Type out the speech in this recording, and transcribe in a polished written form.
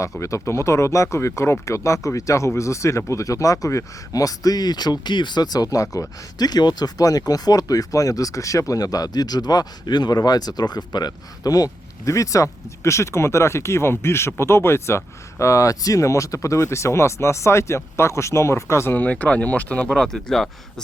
Однакові. Тобто мотори однакові, коробки однакові, тягові зусилля будуть однакові, мости, чулки, все це однакове. Тільки от в плані комфорту і в плані диска зчеплення, да, DG2 він виривається трохи вперед. Тому дивіться, пишіть в коментарях, який вам більше подобається. Ціни можете подивитися у нас на сайті. Також номер вказаний на екрані, можете набирати для